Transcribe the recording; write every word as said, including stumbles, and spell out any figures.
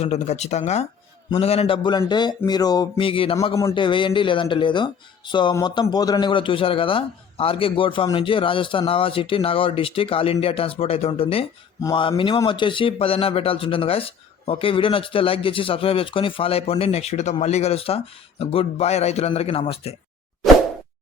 ఉంటుంది ఖచ్చితంగా. ముందుగానే డబ్బులు అంటే మీరు మీకు నమ్మకం ఉంటే వేయండి, లేదంటే లేదు. సో మొత్తం పోతులన్నీ కూడా చూశారు కదా. RK goat farm నుంచి రాజస్థాన్ నావా city, Nagaur district, all India transport అయితే ఉంటుంది. మా మినిమం వచ్చేసి పదైనా పెట్టాల్సి ఉంటుంది guys. Okay, video నచ్చితే లైక్ చేసి సబ్స్క్రైబ్ చేసుకొని ఫాలో అయిపోండి. నెక్స్ట్ వీడియోతో మళ్ళీ కలుస్తా. గుడ్ బై రైతులందరికీ నమస్తే.